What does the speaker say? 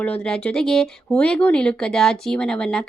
ಜೊತೆಗೆ ಊಹೆಗೂ ನಿಲುಕದ ಜೀವನವನ್ನು.